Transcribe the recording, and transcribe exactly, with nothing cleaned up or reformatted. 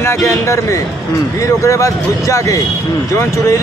के अंदर में, फिर ओकरे बाद भुज्जा के जौन चुड़ैल।